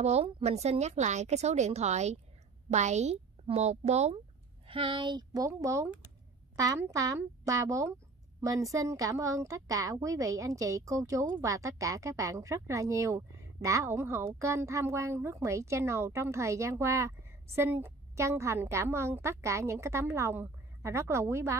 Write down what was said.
4. Mình xin nhắc lại cái số điện thoại 714 244 8834. Mình xin cảm ơn tất cả quý vị, anh chị, cô chú và tất cả các bạn rất là nhiều đã ủng hộ kênh Tham quan nước Mỹ Channel trong thời gian qua. Xin chân thành cảm ơn tất cả những cái tấm lòng rất là quý báu.